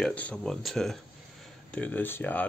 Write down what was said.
Get someone to do this yard.